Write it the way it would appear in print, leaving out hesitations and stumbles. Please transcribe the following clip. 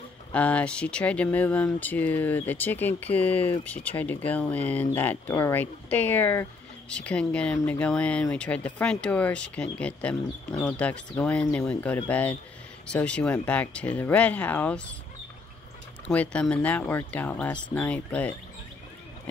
She tried to move them to the chicken coop. She tried to go in that door right there. She couldn't get them to go in. We tried the front door. She couldn't get them little ducks to go in. They wouldn't go to bed. So she went back to the red house with them, and that worked out last night. But I